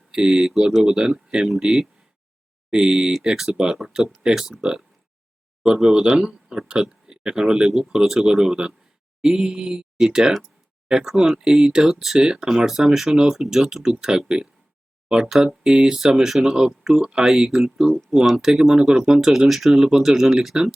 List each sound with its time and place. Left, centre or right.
0.1 s speech: centre
3.2 s speech: centre